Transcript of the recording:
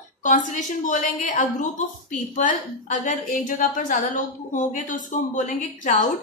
Constellation बोलेंगे a group of people, अगर एक जगह पर ज्यादा लोग होंगे तो उसको हम बोलेंगे क्राउड।